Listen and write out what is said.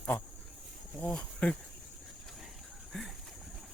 Oh.